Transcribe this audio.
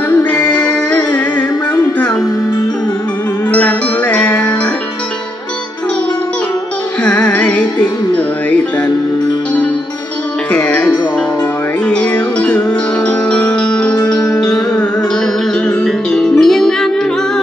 Em âm thầm lặng lẽ, hai tiếng người tình khẽ gọi yêu thương. Nhưng anh.